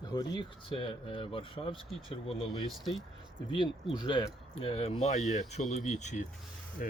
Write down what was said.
Горіх це варшавський червонолистий. Він уже має чоловічі.